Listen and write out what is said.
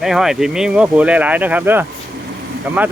ในห้อยที่มีงัวผูหลายๆนะครับเด้อ ก็มา